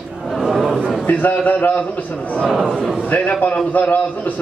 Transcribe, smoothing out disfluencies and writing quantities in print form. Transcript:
Bizlerden razı mısınız? Zeynep anamıza razı mısınız?